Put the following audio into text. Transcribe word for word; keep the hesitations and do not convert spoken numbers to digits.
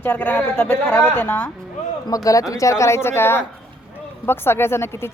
विचार करा, आपली तब्येत खराब होते ना, मग गलत विचार करायचं का? बघ, सगळेजण किती.